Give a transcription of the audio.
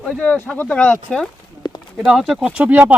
ওই যে সাগর দেখা যাচ্ছে, এটা হচ্ছে কচ্ছপিয়া।